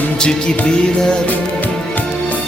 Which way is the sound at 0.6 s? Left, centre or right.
Left.